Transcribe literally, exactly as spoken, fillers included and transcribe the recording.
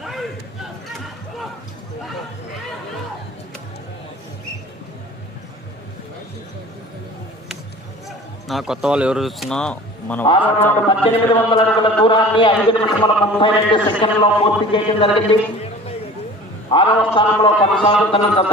నా కొత్త వాళ్ళు ఎవరు చూస్తున్నా మన ఆరో రౌండ్ పద్దెనిమిది వందల అడుగుల దూరాన్ని ఐదు నిమిషముల ముప్పై రెండు సెకండ్లో పూర్తి చేయడం జరిగింది. ఆరవ స్థానంలో కొనసాగుతున్న జత.